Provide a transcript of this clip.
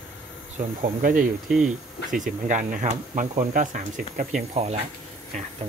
ส่วนผมก็จะอยู่ที่ 40 เหมือนกันนะครับ บางคนก็ 30 ก็เพียงพอแล้วตรง